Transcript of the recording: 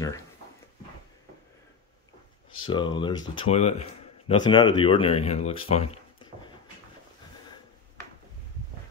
So there's the toilet. Nothing out of the ordinary here. It looks fine.